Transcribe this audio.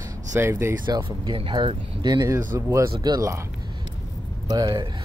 Save themselves from getting hurt. Then it was a good law. But